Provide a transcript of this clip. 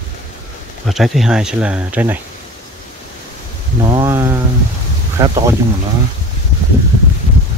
Và trái thứ hai sẽ là trái này. Nó khá to nhưng mà nó